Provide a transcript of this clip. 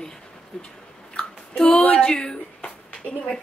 7. 7. Ini buat.